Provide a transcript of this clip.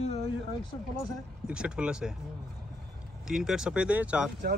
61 plus है। 61 plus है। 3 पैर सफ़ेद है, 4?